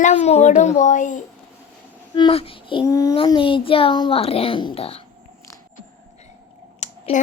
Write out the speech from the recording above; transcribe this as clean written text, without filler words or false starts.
മൂടും പോയി. ഇങ്ങനെ നീച്ചാവൻ പറയണ്ട.